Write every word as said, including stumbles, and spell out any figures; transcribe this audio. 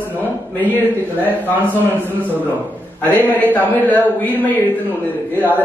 மெய் எழுத்துக்களை கான்சோனன்ட்ஸ்னு சொல்றோம். அதே மாதிரி தமிழ்ல உயிர்மெய் எழுத்துன்னு ஒண்ணு இருக்கு. அதை.